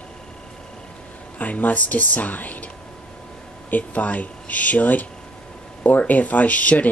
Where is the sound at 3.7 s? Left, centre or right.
Left.